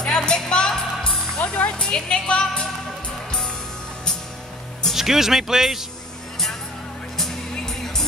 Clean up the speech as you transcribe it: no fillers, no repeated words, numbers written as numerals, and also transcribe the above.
Now Mi'kmaq. Go, Dorothy. In Mi'kmaq. Excuse me, please.